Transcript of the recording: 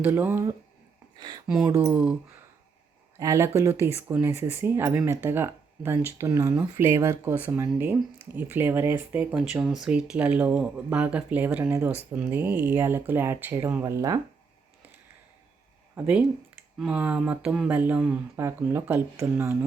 అందులో 3 యాలకులు తీసుకునేసేసి అవి మెత్తగా దంచుతున్నాను ఫ్లేవర్ కోసం అండి. ఈ ఫ్లేవర్ వేస్తే కొంచెం స్వీట్లలో బాగా ఫ్లేవర్ అనేది వస్తుంది ఈ యాలకులు యాడ్ చేయడం వల్ల. అవి మొత్తం బెల్లం పాకంలో కలుపుతున్నాను.